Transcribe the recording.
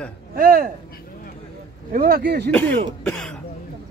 إيه ايوا كيفاش نديرو؟